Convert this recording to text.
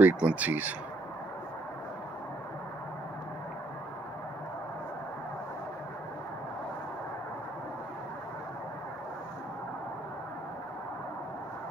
Frequencies.